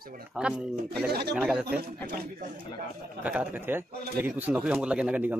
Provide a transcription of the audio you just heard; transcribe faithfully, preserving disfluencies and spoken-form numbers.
हम पहले गाना गाते थे, कलाकार थे, लेकिन कुछ नौकरी हमको लगे नगर निगम।